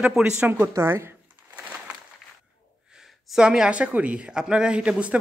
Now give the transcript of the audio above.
পরিশ্রম করতে হয়। সো আমি আশা করি আপনারা এটা বুঝতে।